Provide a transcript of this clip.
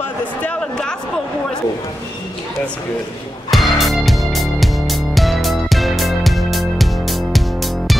The Stellar Gospel Awards. That's good.